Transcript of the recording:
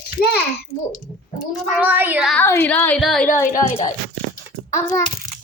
Ne? Bunu ben Hayır, hayır, hayır, hayır, hayır, hayır, hayır. Abla.